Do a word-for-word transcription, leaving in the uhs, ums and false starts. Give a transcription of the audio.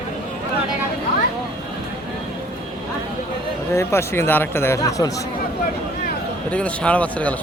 আচ্ছা, এই পাশে কিন্তু আরেকটা দেখাশোনা চলছে। এটা কিন্তু ষাঁড় বাচ্চার কালেকশন।